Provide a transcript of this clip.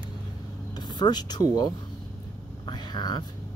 The first tool I have